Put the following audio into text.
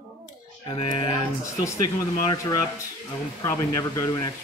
And then still sticking with the Monarchs Erupt. I will probably never go to an extra.